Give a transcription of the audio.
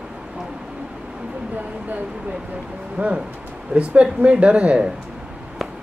डर डर भी बैठ जाता है। हाँ, रिस्पेक्ट में डर है।